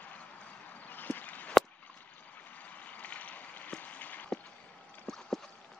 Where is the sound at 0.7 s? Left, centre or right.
Left.